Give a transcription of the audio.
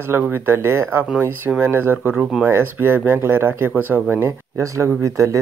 यस लघुवित्तले आफ्नो इस्यु म्यानेजरको रूपमा एसबीआई ब्याङ्कलाई राखेको छ भने यस लघुवित्तले।